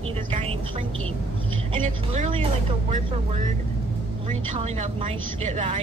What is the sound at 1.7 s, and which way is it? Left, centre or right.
Speech, right.